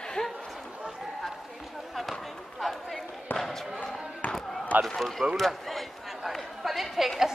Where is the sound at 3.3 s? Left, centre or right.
Centre.